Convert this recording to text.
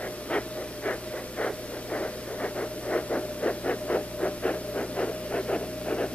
(no speech)